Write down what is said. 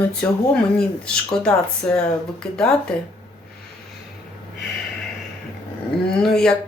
Цього мені шкода це викидати. Ну, як